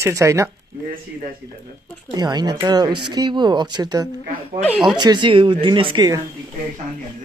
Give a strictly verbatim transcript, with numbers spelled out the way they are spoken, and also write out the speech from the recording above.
अक्षर छैन। मेरो सिधा सिधा छ। ए होइन, तर उसकै पो अक्षर त, अक्षर चाहिँ ऊ दिनेशकै हो। शान्ति।